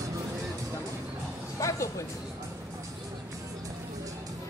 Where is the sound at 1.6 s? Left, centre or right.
Left.